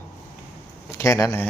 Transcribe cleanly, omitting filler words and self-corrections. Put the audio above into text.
แค่นั้นนะฮะ